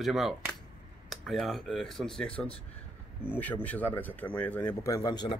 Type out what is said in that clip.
Będzie mało. A ja chcąc nie chcąc musiałbym się zabrać za to moje jedzenie, bo powiem wam, że na